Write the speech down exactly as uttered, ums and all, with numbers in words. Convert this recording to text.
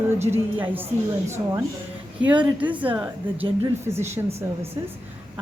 Surgery, I C U and so on. Here it is uh, the general physician services.